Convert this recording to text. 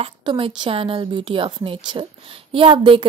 Back to my channel beauty of nature. ये आप देख